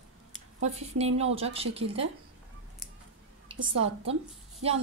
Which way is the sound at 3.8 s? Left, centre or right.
Centre.